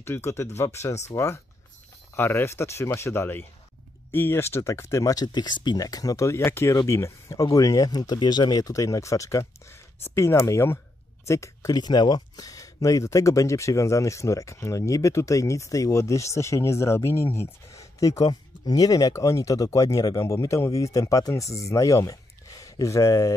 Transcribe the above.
Tylko te dwa przęsła, a reszta trzyma się dalej. I jeszcze tak w temacie tych spinek, no to jak je robimy? Ogólnie, no to bierzemy je tutaj na krzaczka, spinamy ją, cyk, kliknęło. No i do tego będzie przywiązany sznurek. No niby tutaj nic tej łodyżce się nie zrobi, ni nic. Tylko nie wiem, jak oni to dokładnie robią, bo mi to mówił ten patent znajomy, że